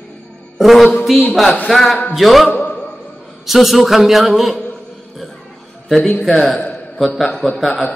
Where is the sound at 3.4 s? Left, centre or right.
Centre.